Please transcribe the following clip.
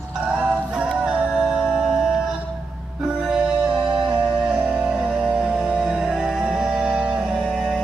Of the